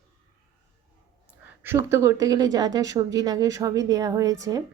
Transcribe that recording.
শুক্তো করতে গেলে যা যা সবজি লাগে সবই দেয়া হয়েছে।